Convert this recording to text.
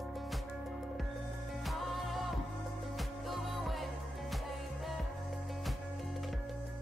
I know you've been waiting, baby.